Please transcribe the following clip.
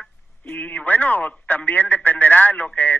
Y bueno, también dependerá lo que